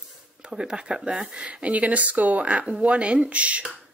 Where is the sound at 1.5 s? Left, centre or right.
Right.